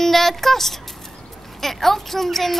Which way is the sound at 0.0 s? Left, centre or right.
Centre.